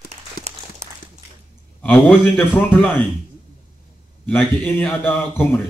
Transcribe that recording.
I was in the front line like any other comrade.